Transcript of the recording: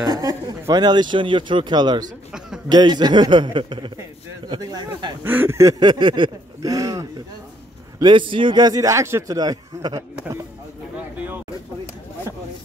Finally showing your true colors. Gays. There's nothing like that. Let's see you guys in action tonight.